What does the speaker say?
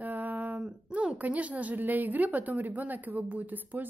Ну, конечно же, для игры потом ребенок его будет использовать.